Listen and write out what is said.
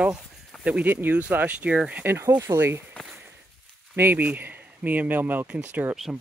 That we didn't use last year, and hopefully, maybe me and MilMil can stir up some